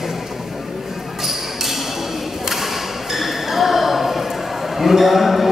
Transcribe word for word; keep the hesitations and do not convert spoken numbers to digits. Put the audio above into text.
Di luar.